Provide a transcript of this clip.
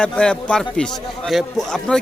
Per piece. আপনারা।